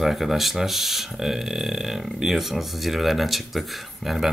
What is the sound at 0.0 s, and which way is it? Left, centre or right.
Speech, centre.